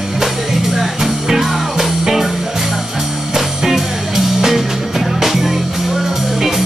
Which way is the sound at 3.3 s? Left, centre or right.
Centre.